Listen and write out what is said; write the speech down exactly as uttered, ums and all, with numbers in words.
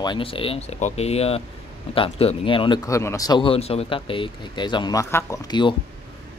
Ánh nó sẽ sẽ có cái cảm tưởng mình nghe nó nực hơn và nó sâu hơn so với các cái cái, cái dòng loa khác của Onkyo.